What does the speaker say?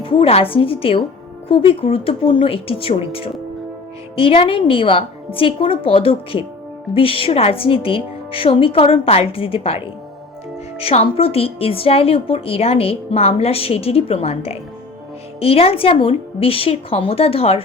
ভূ রাজনীতিতেও খুবই গুরুত্বপূর্ণ একটি চরিত্র। ইরানের নেওয়া যে কোনো পদক্ষেপ বিশ্ব রাজনীতির সমীকরণ পাল্টে দিতে পারে। সম্প্রতি ইসরায়েলের উপর ইরানের মামলা সেটিরই প্রমাণ দেয়। ইরান যেমন বিশ্বের ক্ষমতাধর।